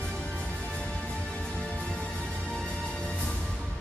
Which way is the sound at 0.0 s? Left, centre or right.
Centre.